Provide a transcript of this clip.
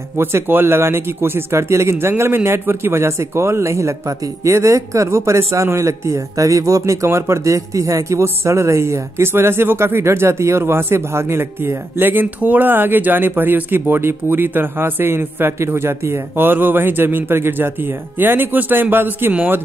वो उसे कॉल लगाने की कोशिश करती है, लेकिन जंगल में नेटवर्क की वजह से कॉल नहीं लग पाती। ये देखकर वो परेशान होने लगती है। तभी वो अपनी कमर पर देखती है कि वो सड़ रही है। इस वजह से वो काफी डर जाती है और वहाँ से भागने लगती है। लेकिन थोड़ा आगे जाने पर ही उसकी बॉडी पूरी तरह से इन्फेक्टेड हो जाती है और वो वहीं जमीन पर गिर जाती है। यानी कुछ टाइम बाद उसकी मौत।